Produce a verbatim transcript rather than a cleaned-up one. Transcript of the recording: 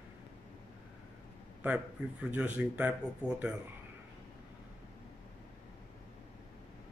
Type, producing type of water.